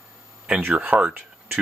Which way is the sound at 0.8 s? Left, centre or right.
Right.